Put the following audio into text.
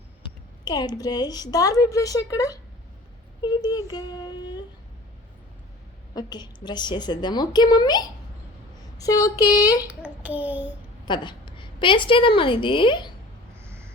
Cat brush. Dharvi brush ఎక్కడ? ఇది. Okay, brush చేసేద్దాం. Okay mummy, so okay. పద. పేస్ట్ ఏదమ్మా ఇది?